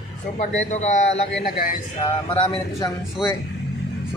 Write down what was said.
So pag ganito kalaki na guys, marami na ito siyang suwi.